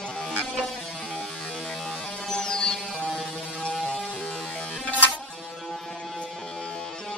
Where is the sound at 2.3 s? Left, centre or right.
Left.